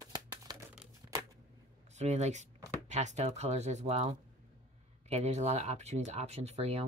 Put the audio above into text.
Somebody likes pastel colors as well. Okay, there's a lot of opportunities, options for you.